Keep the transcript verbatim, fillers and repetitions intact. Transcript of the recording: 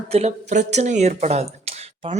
பணத்தில் பிரச்சனை ஏற்படாது. பணம்.